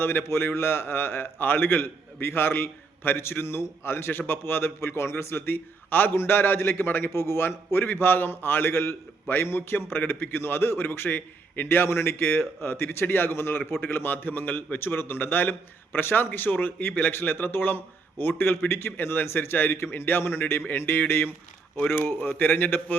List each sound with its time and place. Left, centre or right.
0.0 s a man's voice: left